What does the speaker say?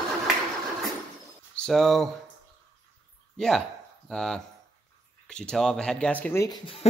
So, yeah, could you tell I have a head gasket leak?